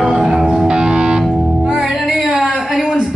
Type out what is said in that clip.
All right, anyone's